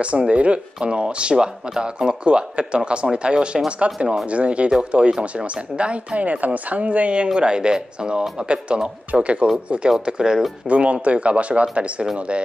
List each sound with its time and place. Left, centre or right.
0.0 s speech: right
0.7 s speech: right
3.8 s speech: right
6.2 s speech: right
7.3 s speech: right
9.8 s speech: right
10.7 s speech: right